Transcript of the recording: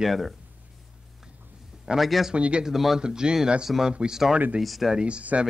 Together. And I guess when you get to the month of June, that's the month we started these studies 7